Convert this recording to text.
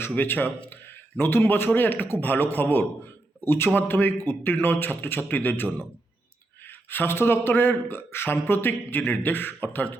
শুভেচ্ছা। নতুন বছরে একটা খুব ভালো খবর উচ্চ মাধ্যমিক উত্তীর্ণ ছাত্রছাত্রীদের জন্য। স্বাস্থ্য দপ্তরের সাম্প্রতিক যে নির্দেশ, অর্থাৎ